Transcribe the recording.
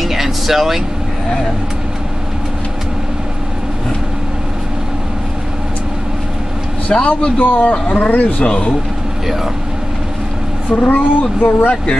And sewing. Yeah. Salvador Rizzo Yeah. threw the record.